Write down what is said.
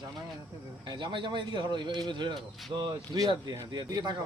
হ্যাঁ, জামাই জামাই এদিকে ধরো, এভাবে ধরে রাখো দুই হাত দিয়ে। হ্যাঁ, দুই হাত দিকে তাকাও।